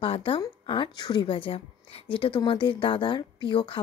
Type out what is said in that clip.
বাদাম আর ঝুরি ভাজা, যেটা তোমাদের দাদার প্রিয় খাবার।